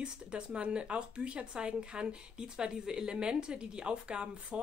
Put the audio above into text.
Dass man auch Bücher zeigen kann, die zwar diese Elemente, die die Aufgaben